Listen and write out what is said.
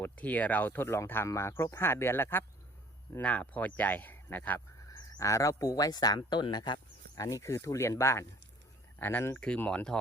ที่เราทดลองทำมาครบ 5 เดือนแล้วครับ น่าพอใจนะครับ เราปลูกไว้ 3 ต้นนะครับ อันนี้คือทุเรียนบ้าน อันนั้นคือหมอนทอง